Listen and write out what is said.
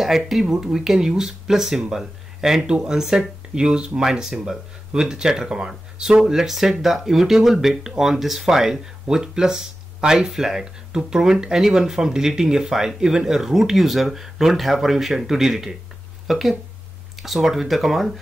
Attribute we can use plus symbol, and to unset use minus symbol with the chattr command. So let's set the immutable bit on this file with plus I flag to prevent anyone from deleting a file. Even a root user don't have permission to delete it. Okay, so what with the command?